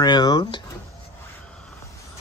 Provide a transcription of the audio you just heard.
Around.